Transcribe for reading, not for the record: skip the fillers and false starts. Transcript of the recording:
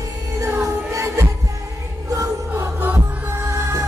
Que te tengo un poco más.